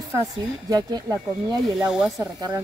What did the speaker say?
Fácil, ya que la comida y el agua se recargan.